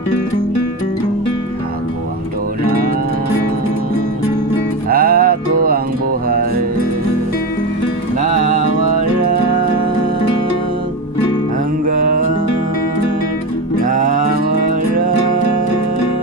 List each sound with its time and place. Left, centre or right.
4.8 s music: right
11.8 s music: right
13.8 s music: right